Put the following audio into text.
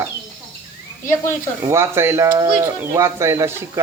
एक सोड. वाचायला वाचायला शिका.